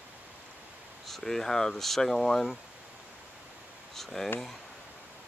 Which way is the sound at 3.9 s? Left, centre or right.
Centre.